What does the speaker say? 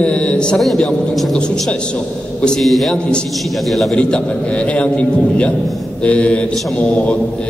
Sardegna abbiamo avuto un certo successo, e anche in Sicilia, a dire la verità, perché è anche in Puglia, diciamo.